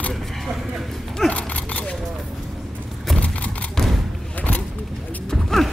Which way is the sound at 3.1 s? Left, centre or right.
Left.